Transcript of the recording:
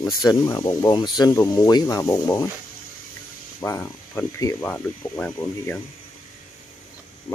ម៉ាស៊ីនបាទបងបងម៉ាស៊ីន6បាទបងបងបាទផិនភាកបាទដូចពុកម៉ែបងប្អូនអញ្ចឹង។